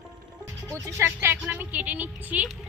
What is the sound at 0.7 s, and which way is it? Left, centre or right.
Speech, right.